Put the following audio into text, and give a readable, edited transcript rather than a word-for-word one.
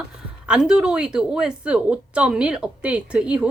안드로이드 OS 5.1 업데이트 이후.